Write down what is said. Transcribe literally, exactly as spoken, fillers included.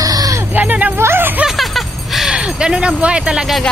Ganun ang buhay. Ganun ang buhay talaga, guys.